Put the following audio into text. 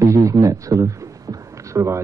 He's using that sort of.